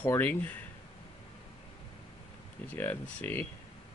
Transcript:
Porting. As you guys can see.